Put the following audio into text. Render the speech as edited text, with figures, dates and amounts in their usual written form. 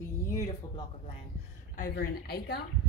Beautiful block of land, over an acre.